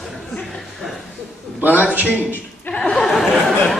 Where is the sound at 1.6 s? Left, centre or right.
Right.